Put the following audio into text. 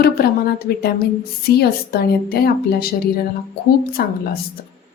प्रमाणात vitamin C असतं आणि ते आपल्या शरीराला खूप चांगलं असतं.